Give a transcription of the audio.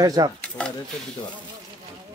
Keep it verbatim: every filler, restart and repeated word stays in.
সাহেব। দিতে পারতেন।